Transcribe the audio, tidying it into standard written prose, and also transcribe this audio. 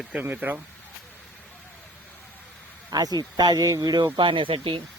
शेतकरी मित्र, अशी ताजे व्हिडिओ पाहण्यासाठी.